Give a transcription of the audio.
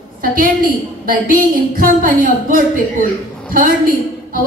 Secondly, by being in company of good people. Thirdly, our